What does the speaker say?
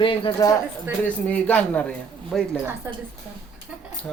प्रियंकाचा dress मी घालणार आहे, बघितलं का? असं दिसतं.